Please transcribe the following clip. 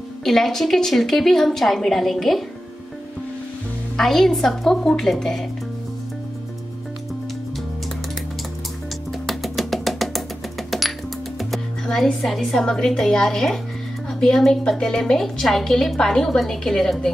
इलायची के छिलके भी हम चाय में डालेंगे। आइए इन सबको कूट लेते हैं। हमारी सारी सामग्री तैयार है। अभी हम एक पतीले में चाय के लिए पानी उबलने के लिए रख देंगे।